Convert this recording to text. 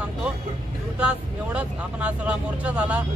सांगतो. तुर्तास एवढंच आपण हा सगळा मोर्चा झाला.